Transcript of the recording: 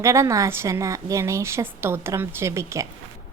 സങ്കടനാശന ഗണേശ സ്തോത്രം ജപിക്കാൻ.